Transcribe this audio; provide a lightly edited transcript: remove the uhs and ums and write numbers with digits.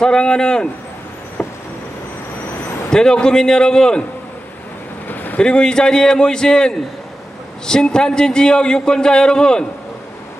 사랑하는 대덕구민 여러분, 그리고 이 자리에 모이신 신탄진 지역 유권자 여러분,